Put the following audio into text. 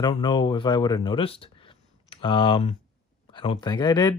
I don't know if I would have noticed. I don't think I did.